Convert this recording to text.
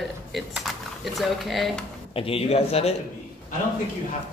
It's okay. And you guys edit? I don't think you have.